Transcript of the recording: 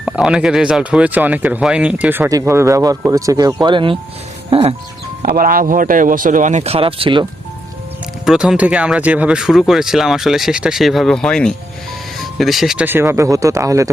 অনেকের রেজাল্ট হয়েছে, অনেকের হয়নি, কেউ সঠিকভাবে ব্যবহার করেছে, কেউ করেনি। হ্যাঁ, আবার আবহাওয়াটা এবছরে অনেক খারাপ ছিল। প্রথম থেকে আমরা যেভাবে শুরু করেছিলাম আসলে শেষটা সেইভাবে হয়নি। যদি শেষটা সেভাবে হতো তাহলে তো।